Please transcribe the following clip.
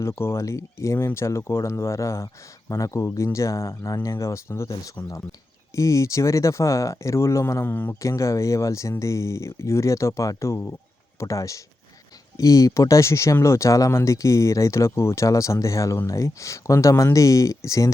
చల్లుకోవాలి, ఏమేమి చల్లుకోవడం ద్వారా మనకు గింజ నాణ్యంగా వస్తుందో తెలుసుకుందాం. ఈ చివరి దఫా ఎరువుల్లో మనం ముఖ్యంగా వేయవలసింది యూరియాతో పాటు పొటాష్. ఈ పొటాష్ విషయంలో చాలామందికి రైతులకు చాలా సందేహాలు ఉన్నాయి. కొంతమంది సేంద్రియ.